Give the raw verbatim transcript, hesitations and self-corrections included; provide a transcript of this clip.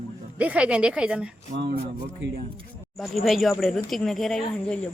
દેખાય કઈ દેખાય તને? વાવણા વખીડા. બાકી ભાઈ જો આપણે ઋતિકને ઘેર આવ્યા ને જોઈ લો.